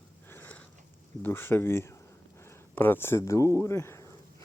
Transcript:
Душові процедури.